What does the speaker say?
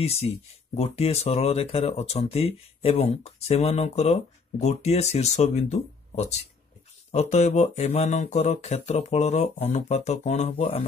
C ଗୋଟିଏ ସରଳ ରେଖାରେ ଅଛନ୍ତି ଏବଂ ସେମାନଙ୍କର ଗୋଟିଏ ଶୀର୍ଷବିନ୍ଦୁ ଅଛି। ଅତଏବ ଏମାନଙ୍କର କ୍ଷେତ୍ରଫଳର ଅନୁପାତ କ'ଣ ହେବ? ଆମେ।